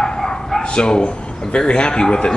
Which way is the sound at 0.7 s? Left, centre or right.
Left.